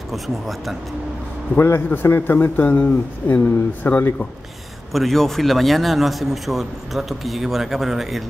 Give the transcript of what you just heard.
El consumo es bastante. ¿Y cuál es la situación en este momento en el Cerro Alico? Bueno, yo fui en la mañana, no hace mucho rato que llegué por acá, pero